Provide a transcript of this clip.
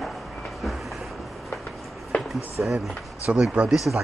57. So look, bro, this is